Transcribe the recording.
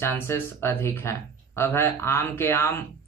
Chances अधिक हैं। अब है आम के आम।